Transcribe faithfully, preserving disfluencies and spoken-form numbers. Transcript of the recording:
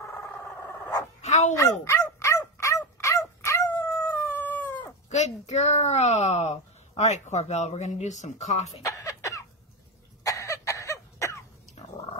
Howl. Good girl. All right, Corbell, we're gonna do some coughing.